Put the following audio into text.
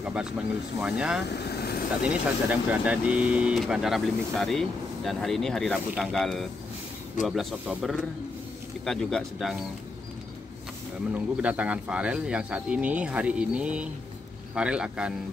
Kabar semuanya. Saat ini saya sedang berada di Bandara Blimbingsari dan hari ini hari Rabu tanggal 12 Oktober. Kita juga sedang menunggu kedatangan Farel yang saat ini hari ini Farel akan